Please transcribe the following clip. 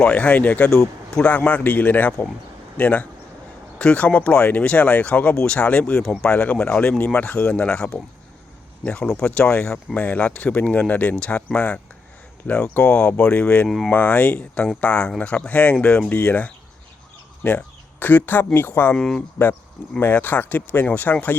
ล่อยให้เนี่ยก็ดูผู้รากมากดีเลยนะครับผมเนี่ยนะ คือเขามาปล่อยเนี่ยไม่ใช่อะไรเขาก็บูชาเล่มอื่นผมไปแล้วก็เหมือนเอาเล่มนี้มา turn นั่นแหละครับผม เนี่ยของหลวงพ่อจ้อยครับแหมรัดคือเป็นเงินนะเด่นชัดมาก แล้วก็บริเวณไม้ต่างๆนะครับ แห้งเดิมดีนะ เนี่ยคือถ้ามีความแบบแหมถักที่เป็นของช่างพระ